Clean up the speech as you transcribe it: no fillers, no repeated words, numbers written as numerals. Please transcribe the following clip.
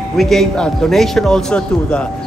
We gave a donation also to the